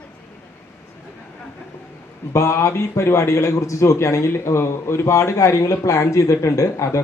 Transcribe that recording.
ഭാവി പരിപാടികളെ കുറിച്ച് ചോദിക്കുകയാണെങ്കിൽ ഒരുപാട് കാര്യങ്ങൾ പ്ലാൻ ചെയ്തിട്ടുണ്ട്. അതൊക്കെ.